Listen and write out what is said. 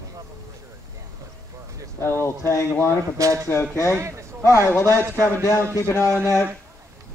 Got a little tangle on it, but that's okay. All right, well, that's coming down. Keep an eye on that.